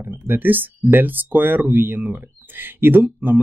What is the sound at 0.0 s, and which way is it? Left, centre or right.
Speech, right.